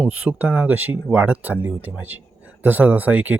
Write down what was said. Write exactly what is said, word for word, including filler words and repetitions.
उत्सुकता ना कशी वाढत चालली होती माझी. जसा जसा एक एक.